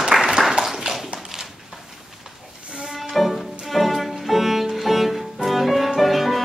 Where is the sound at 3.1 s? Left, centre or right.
Centre.